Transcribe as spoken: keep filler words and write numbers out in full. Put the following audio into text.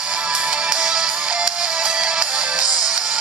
(no speech)